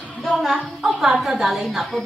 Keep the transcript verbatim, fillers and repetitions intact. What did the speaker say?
Dolna oparta dalej na podłodze.